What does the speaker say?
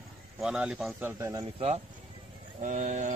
වනාලි පන්සලට එන නිසා.